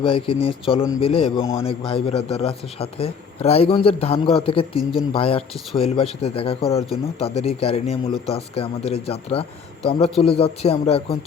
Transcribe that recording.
ভাইকে নিয়ে চলন বিলে এবং অনেক ভাই বেরাদাররা আছে সাথে। রায়গঞ্জের ধানগড়া থেকে তিনজন ভাই আসছে সোহেল ভাইয়ের সাথে দেখা করার জন্য। তাদেরই গাড়ি নিয়ে মূলত আজকে আমাদের এই যাত্রা। তো আমরা চলে যাচ্ছি, আমরা এখন।